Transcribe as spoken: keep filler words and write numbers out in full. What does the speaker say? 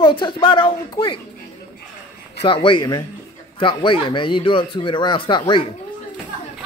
On, touch the body over quick. Stop waiting, man. Stop waiting, man. You ain't doing up two minute round. Stop waiting.